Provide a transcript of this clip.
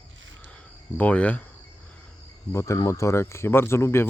Boję, bo ten motorek, ja bardzo lubię.